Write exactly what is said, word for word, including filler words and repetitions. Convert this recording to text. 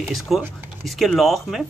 इसको इसके लॉक में।